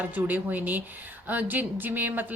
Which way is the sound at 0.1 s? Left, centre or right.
Right.